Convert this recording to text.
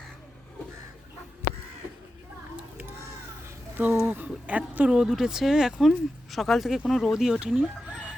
তো এত রোদ উঠেছে এখন, সকাল থেকে কোনো রোদই ওঠেনি।